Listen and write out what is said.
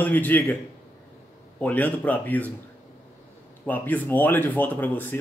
Me diga, olhando para o abismo, o abismo olha de volta para você.